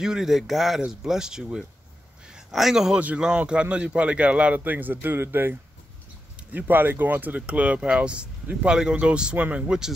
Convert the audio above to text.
Beauty that God has blessed you with. I ain't gonna hold you long because I know you probably got a lot of things to do today. You probably going to the clubhouse. You probably gonna go swimming, which is